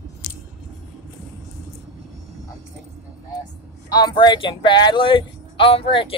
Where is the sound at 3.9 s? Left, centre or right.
Left.